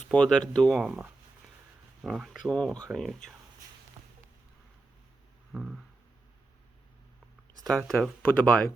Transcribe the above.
Господар дома. О, чухають. Ставте вподобайку.